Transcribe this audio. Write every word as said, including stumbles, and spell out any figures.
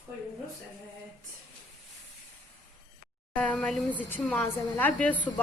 Koyuyoruz. Evet. Karamelimiz için malzemeler: bir su.